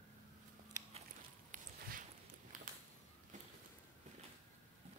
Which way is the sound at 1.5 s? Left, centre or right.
Right.